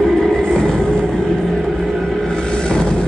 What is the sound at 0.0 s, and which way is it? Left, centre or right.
Vehicle, centre.